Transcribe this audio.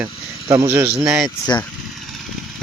Там уже жнеться.